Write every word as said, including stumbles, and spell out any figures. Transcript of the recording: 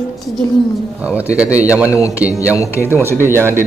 Tiga lima. Ha, waktu dia kata yang mana mungkin. Yang mungkin tu maksud dia yang ada.